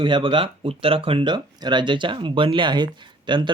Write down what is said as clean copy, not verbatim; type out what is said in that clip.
ह्या बघा उत्तराखंड राज्याच्या बनल्या आहेत. त्यानंतर.